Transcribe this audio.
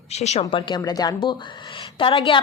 সে সম্পর্কে আমরা জানবো। তার আগে।